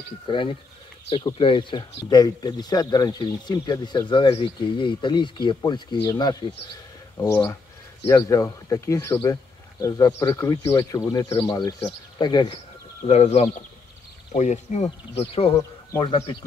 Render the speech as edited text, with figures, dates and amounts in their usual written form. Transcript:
Краник. Це купляється 9,50, раніше він 7,50, залежить, які є італійські, є польські, є наші. О, я взяв такі, щоб заприкручувати, щоб вони трималися. Так як зараз вам поясню, до чого можна підключити.